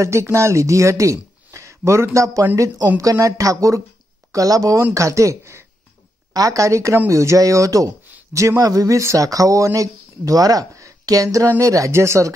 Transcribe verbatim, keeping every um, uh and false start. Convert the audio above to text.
પ્રતિજ્ઞા લીધી હતી. ભરૂચના પંડિત ઓમકારનાથ ઠાકુર કલાભવન ખાતે આ કાર્યક્રમ યોજાયો હતો, જેમાં વિવિધ શાખાઓ અને દ્વારા કેન્દ્ર અને રાજ્ય સરકાર.